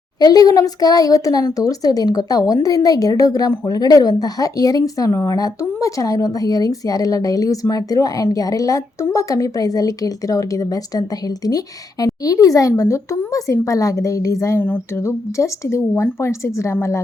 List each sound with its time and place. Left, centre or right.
0.2 s speech: left
14.6 s a sound: left
15.0 s a woman's voice: left